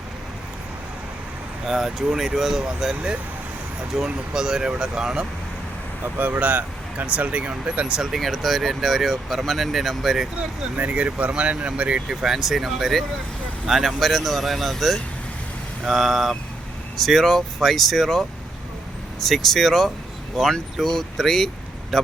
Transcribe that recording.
June 20 മുതൽ June 30 വരെ ഇവിടെ കാണും. അപ്പോൾ ഇവിടെ കൺസൾട്ടിങ് ഉണ്ട്. കൺസൾട്ടിങ് എടുത്തവർ എന്റെ ഒരു പെർമനൻറ്റ് നമ്പർ, ഇന്ന് എനിക്കൊരു പെർമനൻറ്റ് നമ്പർ കിട്ടി, ഫാൻസി നമ്പർ. ആ നമ്പരെന്ന് പറയണത് 05060123.